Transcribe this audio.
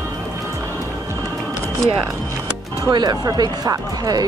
Yeah. Toilet for a big fat poo.